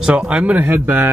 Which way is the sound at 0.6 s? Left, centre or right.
Right.